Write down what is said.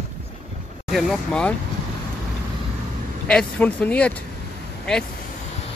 Hier nochmal. Es funktioniert. Es.